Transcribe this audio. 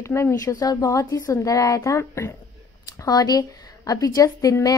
में मीशो से, और बहुत ही सुंदर आया था। और ये अभी जस्ट दिन में।